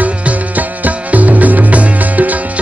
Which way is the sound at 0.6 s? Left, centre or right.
Right.